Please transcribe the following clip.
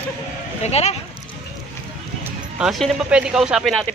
Teka na. Ah, sino ba pwede kausapin natin?